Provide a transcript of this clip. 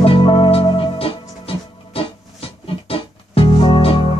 (no speech)